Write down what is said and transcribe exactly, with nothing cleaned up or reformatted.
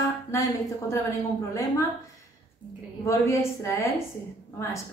Nadie me encontraba ningún problema. Increíble. Volví a Israel, sí, ממש.